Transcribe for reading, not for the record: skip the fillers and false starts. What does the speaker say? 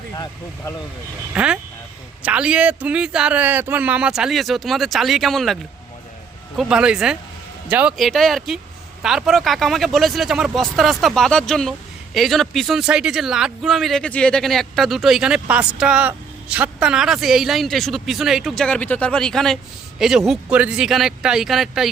হ্যাঁ, খুব ভালো হয়েছে। হ্যাঁ, চালিয়ে তুমি আর তোমার মামা চালিয়েছো, তোমাদের চালিয়ে কেমন লাগলো? খুব ভালো হয়েছে। হ্যাঁ, যাই হোক এটাই আর কি। তারপরেও কাকা আমাকে বলেছিল যে আমার বস্তা রাস্তা বাঁধার জন্য, এই জন্য পিছন সাইডে যে লাটগুলো আমি রেখেছি, এই দেখেন একটা দুটো, এখানে পাঁচটা সাতটা নাট আছে এই লাইনটায়, শুধু পিছনে এইটুক জায়গার ভিতর। তারপর এখানে এই যে হুক করে দিয়েছি, এখানে একটা, এখানে একটা।